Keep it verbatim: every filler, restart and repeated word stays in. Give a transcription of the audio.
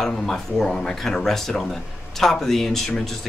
Bottom of my forearm, I kind of rest it on the top of the instrument just to